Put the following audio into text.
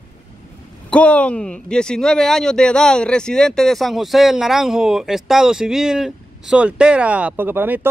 Con 19 años de edad, residente de San José del Naranjo, estado civil, soltera, porque para mí todo.